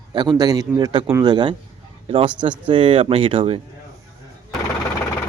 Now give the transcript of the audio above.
এখন দেখেন হিট মিটারটা কোন জায়গায়, এটা আস্তে আস্তে আপনার হিট হবে।